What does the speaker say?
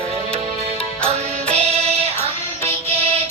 Ambe Ambike.